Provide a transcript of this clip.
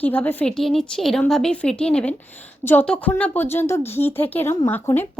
কীভাবে ফেটিয়ে নিচ্ছি, এরমভাবেই ফেটিয়ে নেবেন যতক্ষণ না পর্যন্ত ঘি থেকে এরম মাখনে।